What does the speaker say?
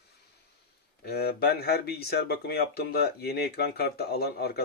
Ben her bilgisayar bakımı yaptığımda yeni ekran kartı alan arkadaşlar.